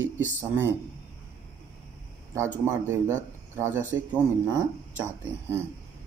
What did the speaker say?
इस समय राजकुमार देवदत्त राजा से क्यों मिलना चाहते हैं।